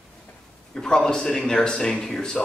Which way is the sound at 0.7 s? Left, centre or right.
Centre.